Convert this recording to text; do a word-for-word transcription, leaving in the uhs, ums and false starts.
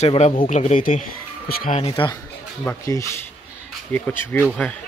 से बड़ा भूख लग रही थी, कुछ खाया नहीं था। बाकी ये कुछ व्यू है।